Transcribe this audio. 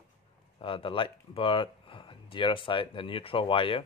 The light bulb, the other side, the neutral wire.